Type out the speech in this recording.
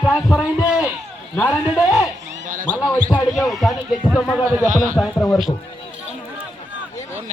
Transfer అయింది. నారాయణ రెడ్డి మళ్ళా వచ్చి అడిగావు, కానీ గెచ్చి సొమ్మ కాదు చెప్పలేం సాయంత్రం వరకు.